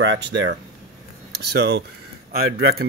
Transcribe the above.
Scratch there. So I'd recommend.